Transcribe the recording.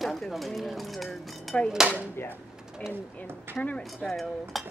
Of winning or fighting in tournament style.